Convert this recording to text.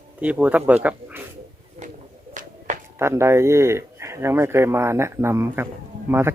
ที่ภูทับเบิกครับ ท่านใดที่ยังไม่เคยมาแนะนำครับมาสัก